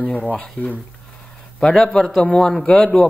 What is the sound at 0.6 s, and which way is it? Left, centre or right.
Speech, left.